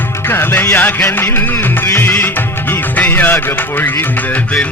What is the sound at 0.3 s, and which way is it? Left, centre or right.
Speech, left.